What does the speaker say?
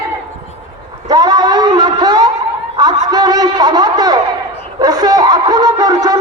যারা এই মাঠে আজকের এই সভাতে এসে এখনো পর্যন্ত।